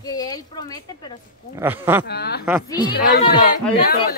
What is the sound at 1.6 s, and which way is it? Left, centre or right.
Speech, centre.